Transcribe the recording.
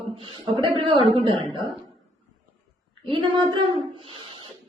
ఒకటే పనిగా పడుకుంటారంట. ఈయన మాత్రం.